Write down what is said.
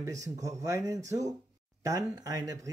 Ein bisschen Kochwein hinzu, dann eine Prise.